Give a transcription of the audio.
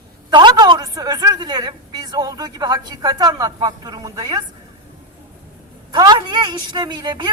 Daha doğrusu özür dilerim, biz olduğu gibi hakikati anlatmak durumundayız. Tahliye işlemiyle bir